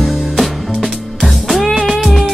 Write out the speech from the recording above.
We.